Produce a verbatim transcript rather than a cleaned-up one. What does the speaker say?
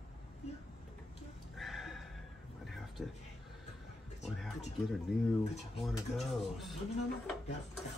Might have to, might have to get a new one of those. No, no, no, no.